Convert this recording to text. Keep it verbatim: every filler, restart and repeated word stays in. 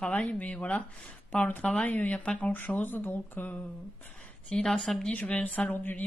Travail, mais voilà, par le travail, il n'y a pas grand-chose. Donc, euh, si là, samedi, je vais à un salon du livre.